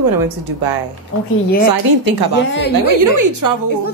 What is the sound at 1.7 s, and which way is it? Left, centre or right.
Speech, right.